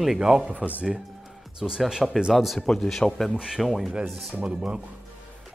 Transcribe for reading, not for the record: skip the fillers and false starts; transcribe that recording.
Legal para fazer. Se você achar pesado, você pode deixar o pé no chão ao invés de cima do banco.